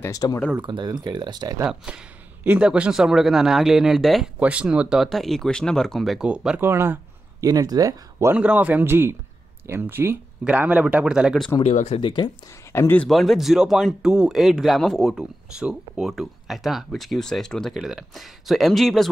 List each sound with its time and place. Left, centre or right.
0.1 s speech: left
0.6 s speech: right
1.9 s speech: centre
4.4 s speech: centre
6.2 s speech: centre
6.6 s a man's voice: right
7.3 s speech: right
8.4 s a man's voice: centre
10.4 s speech: centre
12.0 s speech: left
12.7 s speech: left
13.1 s speech: centre
17.7 s speech: centre